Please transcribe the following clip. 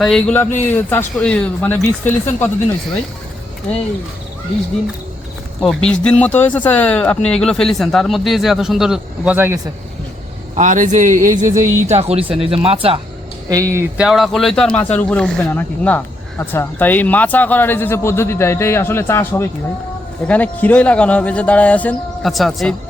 তাই এইগুলো আপনি চাষ করে মানে বীজ ফেলেছেন কতদিন হয়েছে ভাই? এই 20 দিন। ও 20 দিন মতো হয়েছে আপনি এগুলো ফেলেছেন, তার মধ্যে যে এত সুন্দর গজায় গেছে। আর এই যে যে ইটা করেছেন, এই যে মাচা, এই তেওড়া করলেই তো আর মাচার উপরে উঠবে না নাকি? না। আচ্ছা, তাই এই মাচা করার এই যে যে পদ্ধতিটা, এটাই আসলে চাষ হবে কি ভাই? এখানে ক্ষীরই লাগানো হবে, যে দাঁড়ায় আছেন। আচ্ছা আচ্ছা। এই।